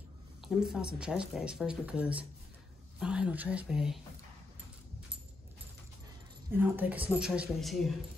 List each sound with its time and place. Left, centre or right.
0.4 s speech: centre
6.5 s speech: centre